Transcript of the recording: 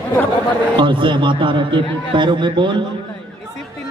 और जय माता के पैरों में बॉल।